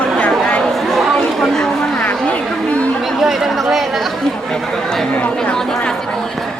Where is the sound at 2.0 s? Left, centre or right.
Left.